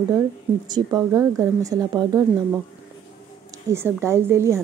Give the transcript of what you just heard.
Powder, मिर्ची powder, गरम मसाला powder, नमक, ई सब डालि देली।